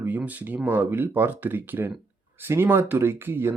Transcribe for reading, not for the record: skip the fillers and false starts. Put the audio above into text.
சினிமாவில் பார்த்திருக்கிறேன். சினிமா துறைக்கு.